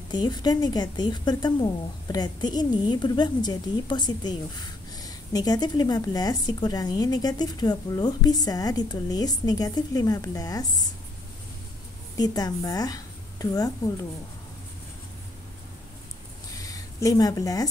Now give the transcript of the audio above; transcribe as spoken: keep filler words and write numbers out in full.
Negatif dan negatif bertemu, berarti ini berubah menjadi positif. Negatif lima belas dikurangi negatif dua puluh bisa ditulis negatif lima belas ditambah dua puluh. lima belas.